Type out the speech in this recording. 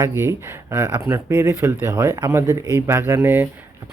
আগেই আপনার পেরে ফেলতে হয়। আমাদের এই বাগানে।